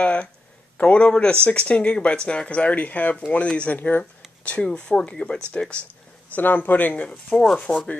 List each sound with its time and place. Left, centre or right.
0.0 s a sound: left
0.7 s speech: left
4.5 s speech: left
6.3 s speech: left
7.1 s speech: left
7.6 s speech: centre